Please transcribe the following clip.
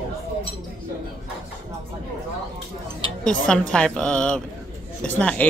It's some type of, it's not